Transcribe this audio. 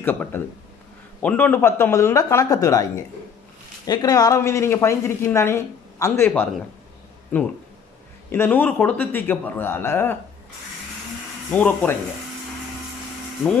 தீர்க்கப்பட்டது. 1 1 19 கணக்கை தேடாயிங்க. ஏற்கனவே ஆரம்ப மீதி நீங்கள் பதிஞ்சிருக்கீங்க தானே, அங்கே பாருங்கள் 100. இந்த 100 கொடுத்து தீர்க்கப்படுறதால 100 குறைங்க.